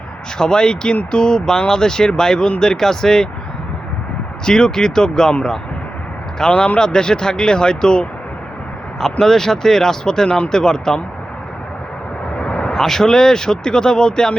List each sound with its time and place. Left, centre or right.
0.3 s speech: centre
4.4 s speech: centre
6.5 s speech: left
12.4 s vehicle: left
12.7 s speech: centre